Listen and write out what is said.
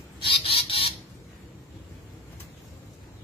(no speech)